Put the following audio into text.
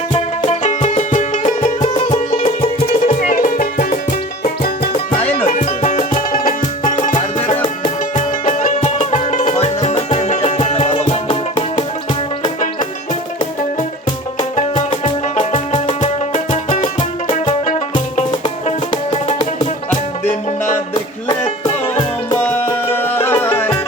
Fine হয়েছে। তারপরে 6 নম্বর প্রেমিকার জন্য ভালো গান। একদিন না দেখলে তোমায়।